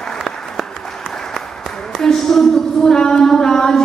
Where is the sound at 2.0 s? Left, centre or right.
Centre.